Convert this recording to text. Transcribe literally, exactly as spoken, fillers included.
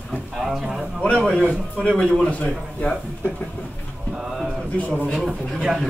Whatever you, whatever you want to say. Yeah. Uh, This one. Yeah.